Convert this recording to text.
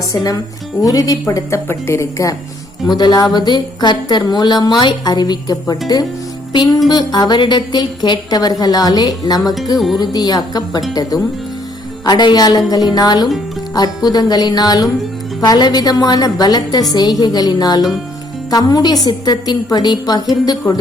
வசனம் உறுதிப்படுத்தப்பட்டிருக்க, முதலாவது கர்த்தர் மூலமாய் அறிவிக்கப்பட்டு பின்பு அவரிடத்தில் கேட்டவர்களாலே நமக்கு உறுதியாக்கப்பட்டதும், அடையாளங்களினாலும் அற்புதங்களினாலும் பலவிதமான பலத்த செய்கைகளினாலும் தம்முடைய சித்தத்தின்படி பகிர்ந்து.